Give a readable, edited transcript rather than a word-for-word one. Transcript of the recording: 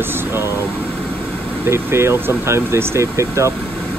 They fail, sometimes they stay picked up.